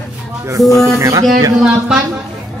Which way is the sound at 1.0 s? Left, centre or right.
Right.